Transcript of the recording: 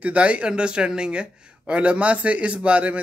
इब्तदाई अंडरस्टैंडिंग है। उलमा से इस बारे में।